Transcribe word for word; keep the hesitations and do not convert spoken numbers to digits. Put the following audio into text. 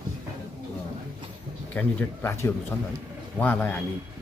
Candidate प्रार्थीहरू छन् है, उहाँलाई हामी।